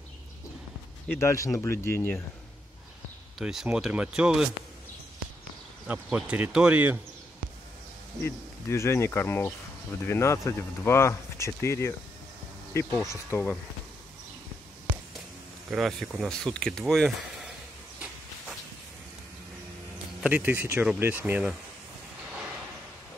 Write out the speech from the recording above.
И дальше наблюдение. То есть смотрим отелы, обход территории и движение кормов в 12, в 2, в 4 и полшестого. График у нас сутки двое. 3000 рублей смена.